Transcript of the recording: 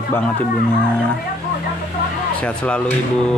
Banget ibunya. Sehat selalu, Ibu.